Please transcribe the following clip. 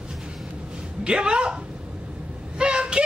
Give up? Have kids.